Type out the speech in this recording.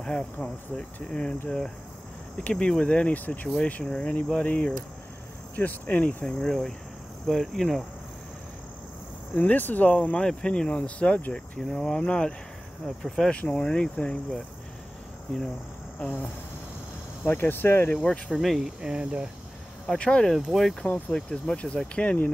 Have conflict, and it could be with any situation or anybody or just anything really. But, you know, and this is all my opinion on the subject. You know, I'm not a professional or anything, but, you know, like I said, it works for me, and I try to avoid conflict as much as I can. You